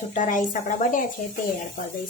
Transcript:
છૂટા રાઈસ આપણા બન્યા છે તે એડ કરી દઈશું.